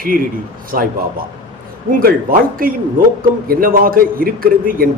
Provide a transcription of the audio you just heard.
ஷீரடி சாய்பாபா. உங்கள் வாழ்க்கையின் நோக்கம் என்னவாக இருக்கிறது?